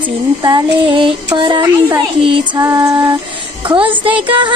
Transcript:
चिन्ताले परान बाँकी छ। खोज्दै कहाँ।